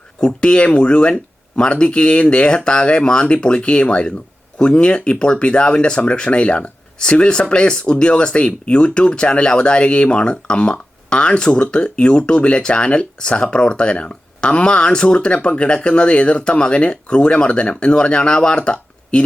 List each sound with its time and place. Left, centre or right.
0.2 s speech: left